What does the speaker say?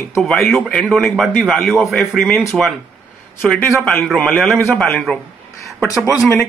तो while loop and होने के बाद the value of f remains 1, so it is a palindrome. Malayalam is a palindrome. But suppose मैंने